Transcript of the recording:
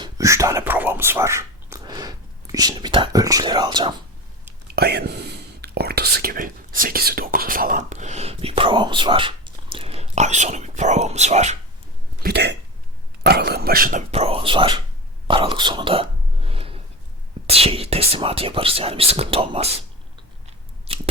Üç tane provamız var. Şimdi bir tane ölçüleri alacağım. Ayın ortası gibi 8'i 9'u falan bir provamız var. Ay sonu bir provamız var. Bir de aralığın başında bir provamız var. Aralık sonu da şeyi teslimatı yaparız, yani bir sıkıntı olmaz.